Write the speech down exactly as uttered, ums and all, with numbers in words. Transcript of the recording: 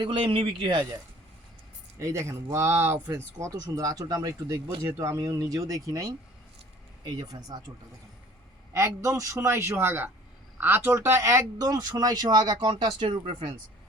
এগুলো এমনি বিক্রি হয়ে যায়। এই দেখেন, ওয়াও ফ্রেন্ডস, কত সুন্দর আঁচলটা। আমরা একটু দেখবো, যেহেতু আমিও নিজেও দেখি নাই। এই যে ফ্রেন্ডস, আঁচলটা দেখেন, একদম সোনাই সোহাগা। আঁচলটা একদম সোনাই সোহাগা কন্ট্রাস্টের উপরে ফ্রেন্ডস।